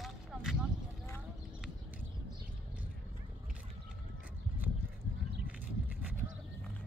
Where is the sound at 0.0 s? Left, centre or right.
Centre.